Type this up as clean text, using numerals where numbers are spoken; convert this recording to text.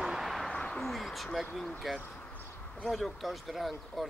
Újíts meg minket, ragyogtasd ránk.